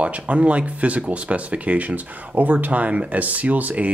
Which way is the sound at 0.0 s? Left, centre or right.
Right.